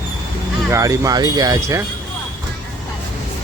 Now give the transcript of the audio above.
ગાડીમાં આવી ગયા છે.